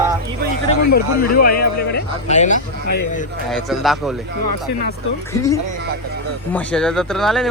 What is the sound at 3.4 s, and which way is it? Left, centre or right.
Speech, centre.